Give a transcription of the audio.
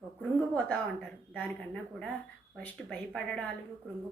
కృంగిపోతూ ఉంటారు. దానికన్నా కూడా ఫస్ట్ భయపడడాలు,